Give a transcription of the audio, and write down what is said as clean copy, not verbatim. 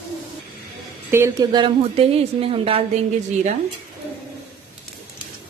तेल के गर्म होते ही इसमें हम डाल देंगे जीरा।